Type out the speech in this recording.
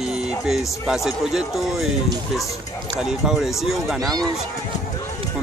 Y pues pasé el proyecto y pues salí favorecido, ganamos.